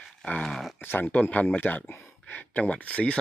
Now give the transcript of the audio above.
สั่งต้นพันธุ์มาจาก จังหวัดศรีสะ